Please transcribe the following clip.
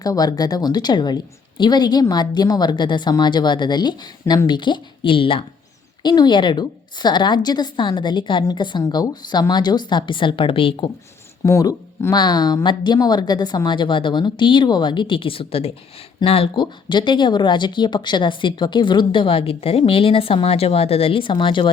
ವರ್ಗದ ಒಂದು ಚಳವಳಿ. ಇವರಿಗೆ ಮಾಧ್ಯಮ ವರ್ಗದ ಸಮಾಜವಾದದಲ್ಲಿ ನಂಬಿಕೆ ಇಲ್ಲ. ಇನ್ನು 2, ರಾಜ್ಯದ ಸ್ಥಾನದಲ್ಲಿ ಕಾರ್ಮಿಕ ಸಂಘವು ಸಮಾಜವು ಸ್ಥಾಪಿಸಲ್ಪಡಬೇಕು. 3, ಮಧ್ಯಮ ವರ್ಗದ ಸಮಾಜವಾದವನ್ನು ತೀವ್ರವಾಗಿ ಟೀಕಿಸುತ್ತದೆ. 4, ಜೊತೆಗೆ ಅವರು ರಾಜಕೀಯ ಪಕ್ಷದ ಅಸ್ತಿತ್ವಕ್ಕೆ ವಿರುದ್ಧವಾಗಿದ್ದರೆ ಮೇಲಿನ ಸಮಾಜವಾದದಲ್ಲಿ.